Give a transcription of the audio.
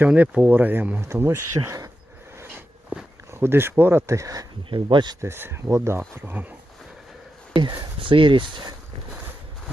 Не пораємо, тому що куди ж порати, як бачите, вода кругом. І сирість.